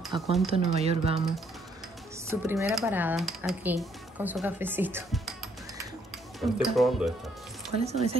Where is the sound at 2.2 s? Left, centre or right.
Centre.